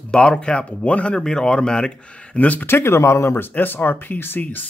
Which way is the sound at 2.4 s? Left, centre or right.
Left.